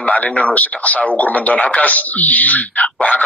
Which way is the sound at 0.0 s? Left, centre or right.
Left.